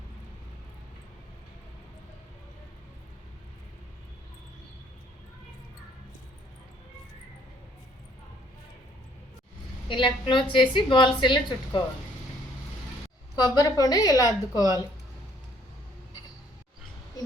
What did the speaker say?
ఇలా క్లోజ్ చేసి బాల్స్ ఇలా చుట్టుకోవాలి. కొబ్బరి పొడి ఇలా అద్దుకోవాలి.